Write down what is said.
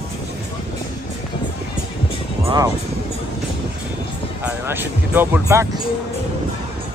Wow. Ay, machin ki double back.